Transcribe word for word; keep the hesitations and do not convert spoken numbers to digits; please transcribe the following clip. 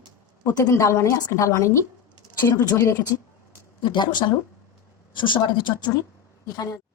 প্রত্যেকদিন ডাল বানাই, আজকে ডাল বানাইনি, সেই জন্য একটু ঝোলই রেখেছি। ঢ্যাঁড়স আলু সর্ষে বাটাতে চচ্চড়ি এখানে।